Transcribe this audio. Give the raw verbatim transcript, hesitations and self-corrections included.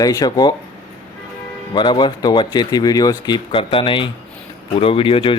લઈ શકો, બરાબર? તો વચ્ચેથી વિડીયો સ્કીપ કરતા નહીં, પૂરો વિડીયો જોજો.